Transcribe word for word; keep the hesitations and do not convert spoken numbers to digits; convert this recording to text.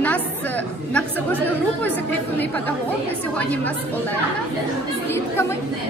У нас на за кожною групою закріплений педагог. На сьогодні в нас Олена з дітками.